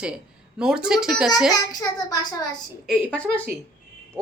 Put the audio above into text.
নড়ছে, ঠিক আছে। একসাথে পাশাপাশি। এই পাশাপাশি।